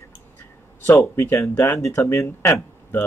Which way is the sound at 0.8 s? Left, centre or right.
Left.